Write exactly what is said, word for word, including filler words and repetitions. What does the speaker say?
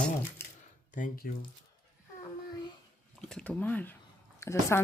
Thank you. আচ্ছা, তোমার, আচ্ছা।